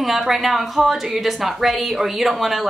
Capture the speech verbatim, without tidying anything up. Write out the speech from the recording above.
Up right now in college, or you're just not ready, or you don't want to